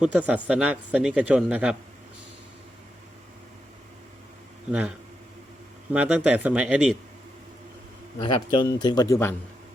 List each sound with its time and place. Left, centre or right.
0.0 s a man's voice: centre
5.9 s a man's voice: centre
8.2 s speech: centre